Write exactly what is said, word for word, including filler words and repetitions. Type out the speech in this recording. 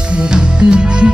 Kể từ khi.